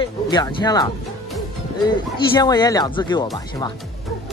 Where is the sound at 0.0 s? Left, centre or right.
Centre.